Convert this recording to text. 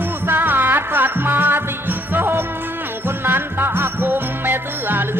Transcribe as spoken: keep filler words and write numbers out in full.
สะอาดผัดมาสีส้มคนนั้นตาคมแม่เสื้อเหลื